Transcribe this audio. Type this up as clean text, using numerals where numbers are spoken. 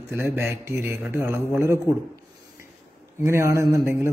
ബാക്ടീരിയകളുടെ അളവ് വളരെ കൂടും. ഇങ്ങനെയാണെന്നുണ്ടെങ്കിൽ.